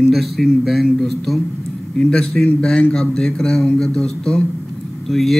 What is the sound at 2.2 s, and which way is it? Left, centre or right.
Speech, centre.